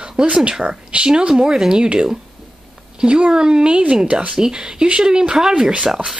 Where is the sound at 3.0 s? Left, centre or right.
Right.